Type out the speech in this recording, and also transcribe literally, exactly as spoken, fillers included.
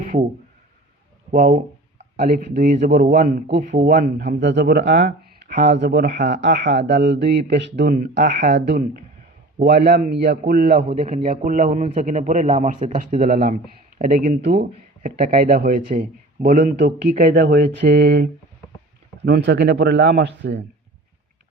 কুফু, wow আলিফ দুই জবর one, কুফু one, Hamza জবর আ, হা জবর হা, আহা, দাল দুই পেশ দুন, আহাদুন। ওয়ালাম ইয়াকুল্লাহু, দেখেন ইয়াকুল্লাহু নুন সাকিনের পরে লাম আসছে, তাসদিদুল লাম, এটা কিন্তু একটা কায়দা হয়েছে। বলুন তো কি কায়দা হয়েছে? নুন সাকিনের পরে লাম আসছে।